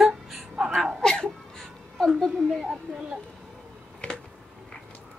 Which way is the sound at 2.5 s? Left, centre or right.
Centre.